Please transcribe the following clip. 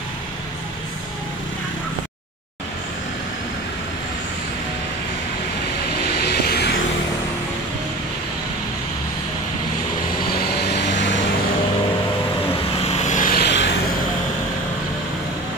(no speech)